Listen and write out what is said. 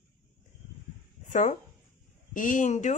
So E into